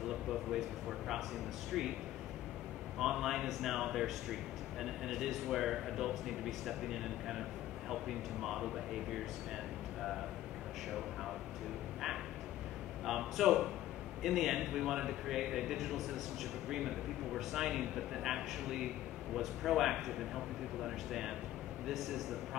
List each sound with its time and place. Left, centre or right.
0.1 s a sound: centre
1.7 s a man's voice: centre
3.0 s a man's voice: centre
13.0 s a man's voice: centre